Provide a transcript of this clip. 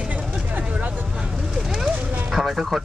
ทำไมทุกคน